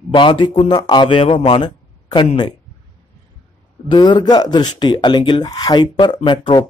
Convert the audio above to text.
ബാധിക്കുന്ന അവയവമാണ് കണ്ണ്. ദീർഘദൃഷ്ടി അല്ലെങ്കിൽ ഹൈപ്പർ.